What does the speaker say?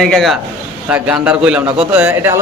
কাকা তা গানটার কইলাম না কত এটা।